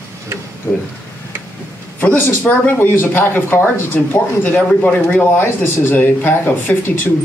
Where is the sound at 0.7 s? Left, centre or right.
Left.